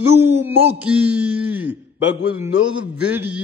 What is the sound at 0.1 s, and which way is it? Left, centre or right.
A man's voice, centre.